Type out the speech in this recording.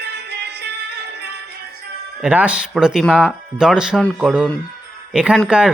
রাস প্রতিমা দর্শন করুন। এখানকার।